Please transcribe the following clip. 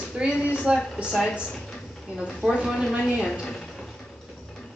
Three of these left besides, the fourth one in my hand.